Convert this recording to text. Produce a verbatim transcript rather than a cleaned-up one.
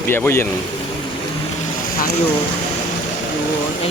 เบียร์บ่เย็น ค้างอยู่ อยู่ใน